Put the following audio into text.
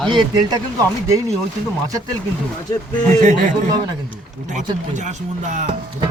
এই তেলটা কিন্তু আমি দেইনি, ওই কিন্তু মাছের তেল কিন্তু। মাছের তেল। মনে করলে হবে না কিন্তু, মাছের তেল। মজা সুমনদা।